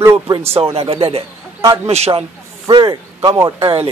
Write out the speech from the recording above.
Blueprint Sound, I go dead. Admission free. Come out early.